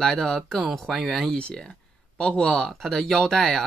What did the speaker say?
来的更还原一些，包括它的腰带啊。